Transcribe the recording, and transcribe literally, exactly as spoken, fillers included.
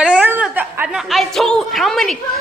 I, I told how many.